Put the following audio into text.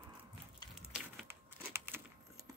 (no speech)